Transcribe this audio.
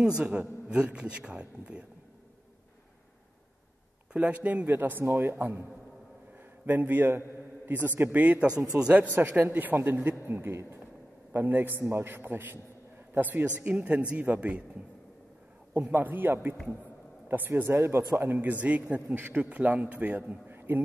Unsere Wirklichkeiten werden. Vielleicht nehmen wir das neu an, wenn wir dieses Gebet, das uns so selbstverständlich von den Lippen geht, beim nächsten Mal sprechen, dass wir es intensiver beten und Maria bitten, dass wir selber zu einem gesegneten Stück Land werden.